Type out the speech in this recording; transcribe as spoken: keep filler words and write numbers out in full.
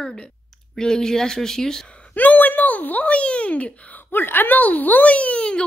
Really, Luigi, that's your excuse? No, I'm not lying! What? I'm not lying!